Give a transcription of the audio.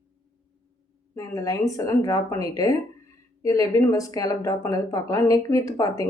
நான் இந்த லைன்ஸ் எல்லாம் ட்ரா பண்ணிவிட்டு இதில் எப்படி நம்ம ஸ்கேலப் ட்ரா பண்ணுறது பார்க்கலாம். நெக் வித் பார்த்திங்க.